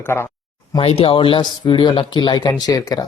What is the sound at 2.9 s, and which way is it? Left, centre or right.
Speech, left.